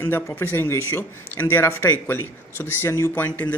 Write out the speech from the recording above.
In the profit sharing ratio and thereafter equally. So this is a new point in this.